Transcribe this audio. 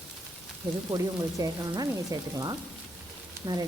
எதுவும் பொடி உங்களுக்கு சேர்க்கணுன்னா நீங்கள் சேர்த்துக்கலாம். நான்